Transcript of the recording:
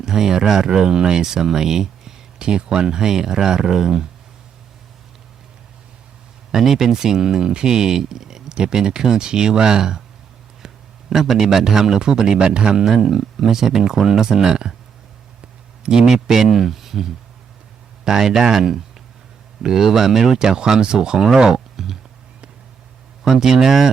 ให้ร่าเริงในสมัย ที่ควรให้ร่าเริง อันนี้เป็นสิ่งหนึ่งที่ จะเป็นเครื่องชี้ว่า นักปฏิบัติธรรมหรือผู้ปฏิบัติธรรมนั้นไม่ใช่เป็นคนลักษณะ ยิ้มไม่เป็น ตายด้าน หรือว่าไม่รู้จักความสุขของโลก ความจริงแล้ว